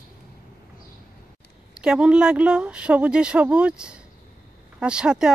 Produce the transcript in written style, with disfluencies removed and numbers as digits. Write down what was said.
কেমন লাগলো? সবুজে সবুজ, আর সাথে।